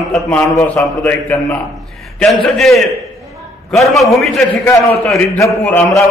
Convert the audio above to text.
म्हणतात महानुभाव सांप्रदायिक त्यांना. त्यांचं जे कर्मभूमीचं ठिकाण होतं रिद्धपूर, अमरावती.